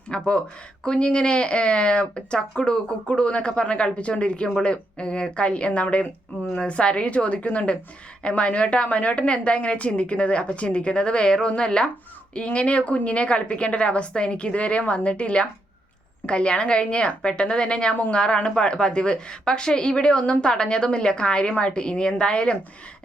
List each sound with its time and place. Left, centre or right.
0.1 s a woman's voice: left